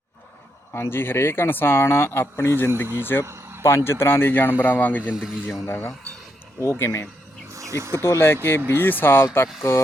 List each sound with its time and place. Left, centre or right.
0.7 s speech: left
3.2 s a sound: right
3.8 s speech: left
5.1 s speech: centre
5.6 s speech: left
7.5 s insect: right
8.0 s speech: left